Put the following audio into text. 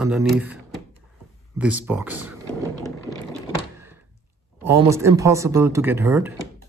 Underneath this box. Almost impossible to get hurt.